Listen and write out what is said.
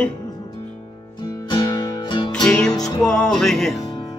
Came squalling.